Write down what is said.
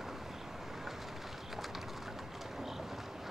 (no speech)